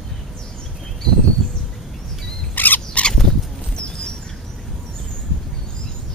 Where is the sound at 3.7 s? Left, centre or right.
Left.